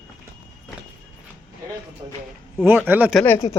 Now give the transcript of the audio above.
ಹ್ಞೂ, ಎಲ್ಲ ತಲೆ ಎತ್ತುತ್ತೆ.